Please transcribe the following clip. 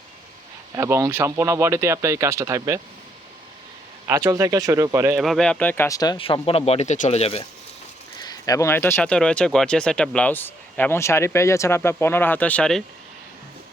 এবং সম্পূর্ণ বডিতে আপনার এই কাজটা থাকবে। আঁচল থেকে শুরু করে এভাবে আপনার কাজটা সম্পূর্ণ বডিতে চলে যাবে। এবং এটার সাথে রয়েছে গর্জিয়াস একটা ব্লাউজ এবং শাড়ি পেয়ে যাচ্ছেন আপনার 15 হাতের শাড়ি।